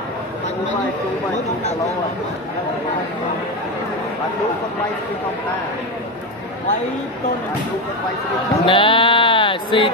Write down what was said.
ជួបហើយជួបហើយជួបគីឡូហើយបាទ ទូគាត់វាយស្ពីធម្មតា វាយទន់ ទូគាត់វាយស្ពី ណែស៊ី។